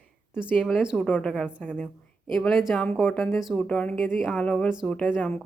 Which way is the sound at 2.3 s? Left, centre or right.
Centre.